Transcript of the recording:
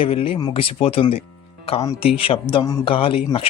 వెళ్ళి ముగిసిపోతుంది. కాంతి, శబ్దం, గాలి, నక్షత్రాలు.